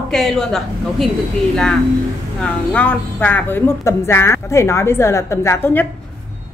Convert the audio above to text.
Ok luôn rồi, cấu hình cực kỳ là ngon và với một tầm giá có thể nói bây giờ là tầm giá tốt nhất.